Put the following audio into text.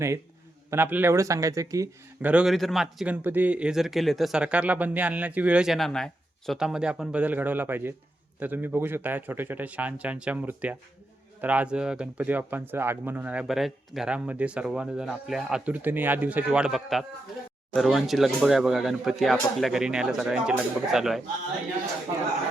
नाहीत. पण आपल्याला एवढं सांगायचं की घरोघरी जर मातीचे गणपती हे जर केले तर सरकारला बंदी आणण्याची वेळच येणार नाही. स्वतःमध्ये आपण बदल घडवला पाहिजे. तर तुम्ही बघू शकता या छोट्या छोट्या छान छानशा मूर्त्या. तर आज गणपती बाप्पांचं आगमन होणार आहे. बऱ्याच घरामध्ये सर्वजण आपल्या आतुरतेने या दिवसाची वाट बघतात. सर्वांची लगबग आहे बघा, गणपती आपापल्या घरी न्यायला सगळ्यांची लगबग चालू आहे.